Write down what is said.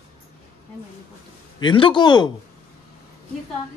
మేము వెళ్ళిపోతాం. ఎందుకు?